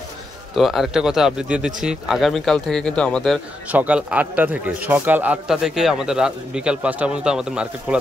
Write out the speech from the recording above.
তো আরেকটা কথা আপডেট দিয়ে দিচ্ছি, আগামীকাল থেকে কিন্তু আমাদের সকাল 8টা থেকে আমাদের বিকাল 5টা পর্যন্ত আমাদের মার্কেট খোলা।